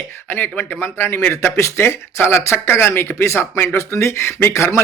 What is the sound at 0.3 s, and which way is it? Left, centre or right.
A man's voice, left.